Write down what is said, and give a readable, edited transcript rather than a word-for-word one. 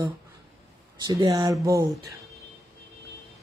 She deh all bout.